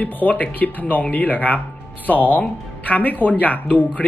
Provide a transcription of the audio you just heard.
โพสต์แต่คลิปทำนองนี้เหรอครับ 2. ทำให้คนอยากดูคลิป